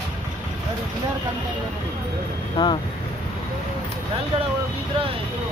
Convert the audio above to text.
ಹಾಂ. ಮೇಲ್ಗಡೆ ಹೋಗಿದ್ರೆ.